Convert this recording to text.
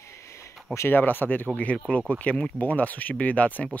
Gostei de abraçadeira que o guerreiro colocou aqui, é muito bom, dá sustentabilidade 100%.